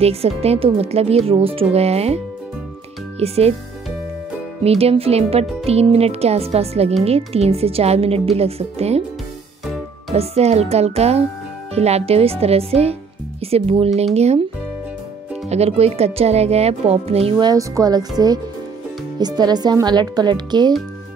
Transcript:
देख सकते हैं, तो मतलब ये रोस्ट हो गया है। इसे मीडियम फ्लेम पर 3 मिनट के आसपास लगेंगे, 3 से 4 मिनट भी लग सकते हैं। बस से हल्का हल्का हिलाते हुए इस तरह से इसे भून लेंगे हम। अगर कोई कच्चा रह गया है, पॉप नहीं हुआ है, उसको अलग से इस तरह से हम अलट पलट के।